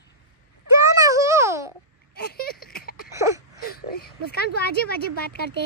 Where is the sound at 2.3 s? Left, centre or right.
Left.